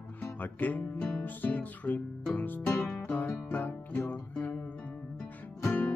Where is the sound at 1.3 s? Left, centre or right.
Left.